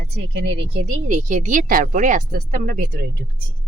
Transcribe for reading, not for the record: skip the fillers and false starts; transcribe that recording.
আছে, এখানে রেখে দিই, রেখে দিয়ে তারপরে আস্তে আস্তে আমরা ভেতরে ঢুকছি।